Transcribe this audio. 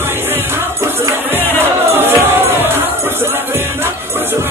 Right hand up, put your left hand up, put your right hand up, put your left hand up, put your